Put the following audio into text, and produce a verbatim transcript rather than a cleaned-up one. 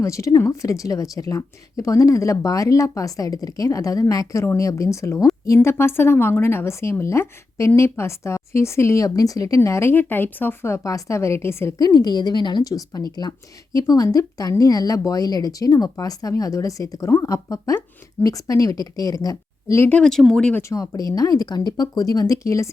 வச்சுட்டு நம்ம ஃப்ரிட்ஜில் வச்சிடலாம். இப்போ வந்து நான் இதில் பாரில்லா பாஸ்தா எடுத்திருக்கேன். அதாவது மேக்கரோனி அப்படின்னு சொல்லுவோம். இந்த பாஸ்தா தான் வாங்கணும்னு அவசியம் இல்லை. பெண்ணே பாஸ்தா, ஃபியூசிலி அப்படின்னு சொல்லிட்டு நிறைய types of pasta varieties இருக்குது. நீங்கள் எது வேணாலும் சூஸ் பண்ணிக்கலாம். இப்போ வந்து தண்ணி நல்லா பாயில் அடித்து நம்ம பாஸ்தாவையும் அதோடு சேர்த்துக்கிறோம். அப்பப்போ மிக்ஸ் பண்ணி விட்டுக்கிட்டே இருங்க. லிட்டை வச்சு மூடி வச்சோம் அப்படின்னா இது கண்டிப்பாக கொதி வந்து கீழே.